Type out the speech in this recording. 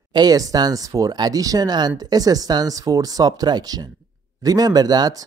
A stands for addition and S stands for subtraction. Remember that.